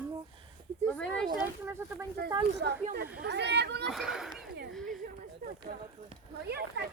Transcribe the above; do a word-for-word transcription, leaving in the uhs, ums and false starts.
Bo my myśleliśmy, że to będzie tak do pionu. Że jak ona się rozwinie. No jest tak.